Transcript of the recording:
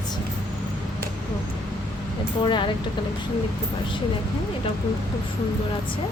এরপরে আরেকটা কালেকশন দেখতে পাচ্ছি, দেখেন এটাও কিন্তু খুব সুন্দর আছে।